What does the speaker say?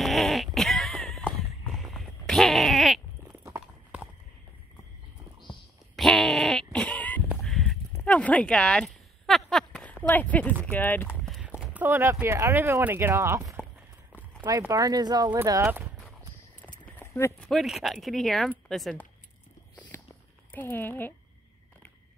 Oh my God. Life is good. Pulling up here. I don't even want to get off. My barn is all lit up. The woodcock, can you hear him? Listen.